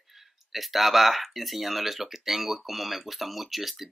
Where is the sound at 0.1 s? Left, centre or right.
Centre.